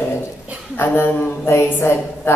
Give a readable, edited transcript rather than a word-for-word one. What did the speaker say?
And then they said that.